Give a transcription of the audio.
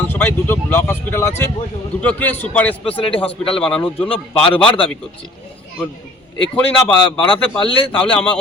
বিধানসভায় দুটো block hospital আছে, দুটোকে super speciality hospital বানানোর জন্য বারবার দাবি করছি। এখনই না বাড়াতে পারলে তাহলে আমার।